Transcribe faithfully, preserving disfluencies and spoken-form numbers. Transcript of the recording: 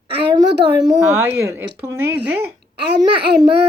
Armut, armut. Hayır. Apple neydi? Elma, elma.